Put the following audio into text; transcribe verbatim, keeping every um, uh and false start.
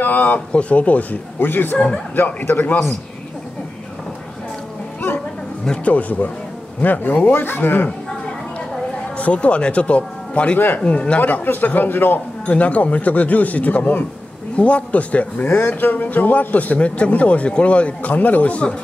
これ相当美味しい。美味しいですか。じゃあいただきます。めっちゃ美味しいこれね。やばいっすね。うん、外はねちょっとパリッ、ね、うん、なんかパリッとした感じの。で中はめちゃくちゃジューシーっていうかもう、ふわっとして、めちゃめちゃふわっとしてめちゃくちゃ美味しい。これはかなり美味しい。